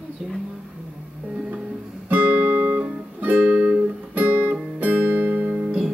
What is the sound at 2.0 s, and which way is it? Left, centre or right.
Music, right.